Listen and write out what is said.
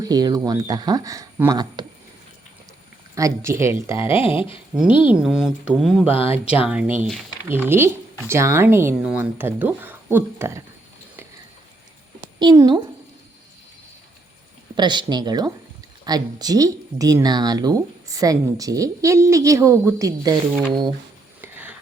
ಹೇಳುವಂತಹ ಮಾತು. ಅಜ್ಜಿ ಹೇಳ್ತಾರೆ, ನೀನು ತುಂಬ ಜಾಣೆ. ಇಲ್ಲಿ ಜಾಣೆ ಎನ್ನುವಂಥದ್ದು ಉತ್ತರ. ಇನ್ನು ಪ್ರಶ್ನೆಗಳು. ಅಜ್ಜಿ ದಿನಾಲು ಸಂಜೆ ಎಲ್ಲಿಗೆ ಹೋಗುತ್ತಿದ್ದರು?